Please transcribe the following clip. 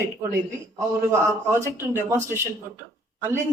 ಇಟ್ಕೊಂಡಿದ್ವಿ. ಅವರು ಆ project demonstration ಕೊಟ್ಟು ಅಲ್ಲಿಂದ.